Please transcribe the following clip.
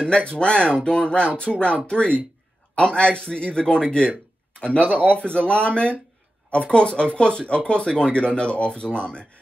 The next round, during round 2, round 3, I'm actually either going to get another offensive lineman. Of course they're going to get another offensive lineman.